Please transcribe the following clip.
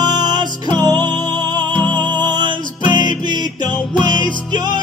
Cause, baby, don't waste your